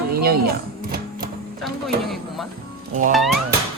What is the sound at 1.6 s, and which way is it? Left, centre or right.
Speech, centre.